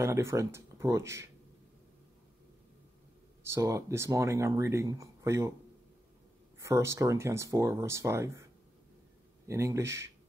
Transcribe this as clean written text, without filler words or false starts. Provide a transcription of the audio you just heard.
A different approach. So this morning I'm reading for you 1 Corinthians 4 verse 5 in English.